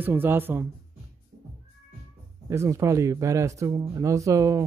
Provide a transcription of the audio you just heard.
This one's awesome. This one's probably badass too. And also,